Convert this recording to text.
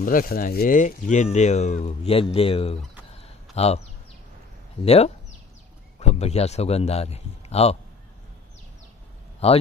रखना। ये ले, ये ले, आओ ले, खूब बढ़िया सुगंध आ रही। आओ। आओ।